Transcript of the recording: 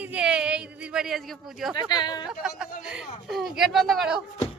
যে এই দিদির বাড়ি আজকে পুজো। গেট বন্ধ করো।